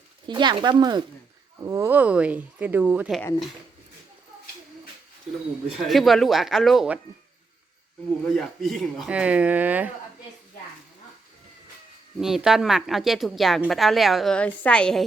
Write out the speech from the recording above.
ที่ย่างปลาหมึก โอ้ยก็ดูแท้น่ะ คือน้ำบุ๋มไม่ใช่ คือบ่ลวกเอาโลด น้ำบุ๋มเราอยากปิ้งเหรอ เออ นี่ตอนหมักเอาเจ๊ทุกอย่างบัดเอาแล้วเออใส่ให้